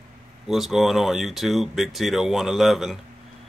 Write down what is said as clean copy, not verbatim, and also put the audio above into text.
What's going on, YouTube? Big Tito 111.